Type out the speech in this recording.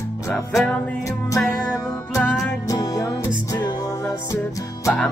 But I found me a man looked like me, younger still, and I said, bye.